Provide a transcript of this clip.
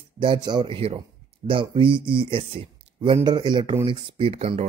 That's our hero, the VESC, Vendor Electronic Speed Control.